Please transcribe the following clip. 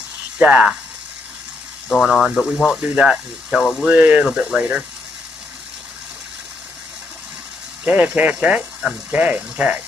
stuff going on, but we won't do that until a little bit later. Okay.